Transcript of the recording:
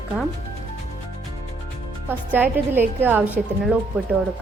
ഫസ്റ്റായിട്ട് ഇതിലേക്ക് ആവശ്യത്തിനുള്ള ഉപ്പിട്ട് കൊടുക്കാം.